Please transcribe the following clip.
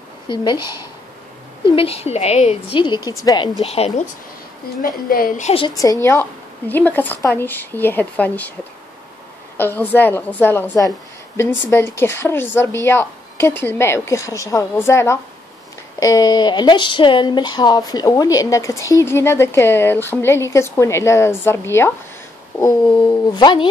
الملح العادي اللي كيتباع عند الحانوت. الحاجة الثانية اللي ما كتخطانيش هي هاد فانيش، هذا غزال غزال غزال بالنسبة اللي كيخرج الزربيه كتلمع وكيخرجها غزاله. علاش الملحة في الأول؟ لأن كتحيد لينا داك الخمله اللي كتكون على الزربيه، وفانيش.